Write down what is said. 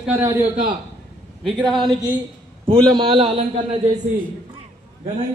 గారి యొక్క విగ్రహానికి పూలమాల అలంకరణ చేసి ఘనంగా.